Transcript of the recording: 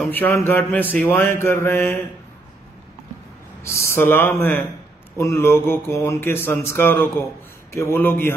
शमशान घाट में सेवाएं कर रहे हैं। सलाम है उन लोगों को, उनके संस्कारों को कि वो लोग यहाँ।